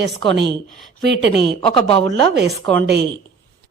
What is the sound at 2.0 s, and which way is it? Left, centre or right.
A woman's voice, right.